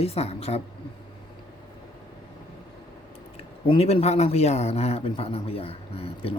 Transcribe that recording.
ที่3ครับ องค์นี้เป็นพระนางพญานะฮะเป็นพระนางพญานะเป็น